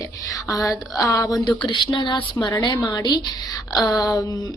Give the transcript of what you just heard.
ಆ ಒಂದು ಕೃಷ್ಣನ ಸ್ಮರಣೆ ಮಾಡಿ.